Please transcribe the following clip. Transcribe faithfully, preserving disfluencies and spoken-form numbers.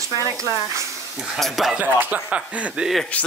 Het is bijna klaar. Het is bijna klaar. De eerste.